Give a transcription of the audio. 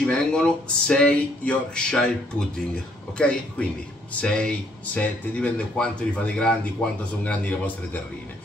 Ci vengono 6 Yorkshire pudding, ok? Quindi 6, 7, dipende quanto li fate grandi, quanto sono grandi le vostre terrine.